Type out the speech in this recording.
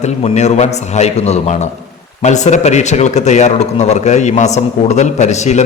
മുന്നേറുവാൻ സഹായിക്കുന്നതുമാണ്. മത്സര പരീക്ഷകൾക്ക് തയ്യാറെടുക്കുന്നവർക്ക് ഈ മാസം കൂടുതൽ പരിശീലനം.